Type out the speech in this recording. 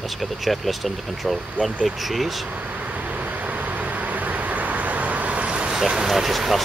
Let's get the checklist under control. One big cheese. Second largest.